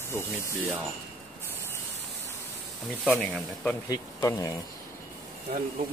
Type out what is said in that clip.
ลูกนิดเดียว มีต้นอย่างนั้น ต้นพริกต้นอย่าง นั่นลูก